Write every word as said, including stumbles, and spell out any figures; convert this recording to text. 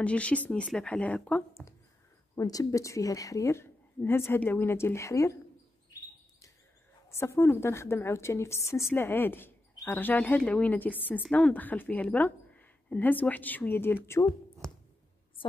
نجي لشي سنيسله بحال هكا ونثبت فيها الحرير، نهز هاد العوينة ديال الحرير صافي، ونبدا نخدم عاوتاني في السلسلة عادي. نرجع لهاد العوينة ديال السلسلة وندخل فيها البرة، نهز واحد شوية ديال الثوب.